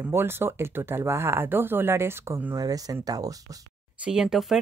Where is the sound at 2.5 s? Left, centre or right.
Right.